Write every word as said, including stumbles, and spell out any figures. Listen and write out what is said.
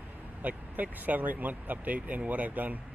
Like, like seven or eight month update and what I've done.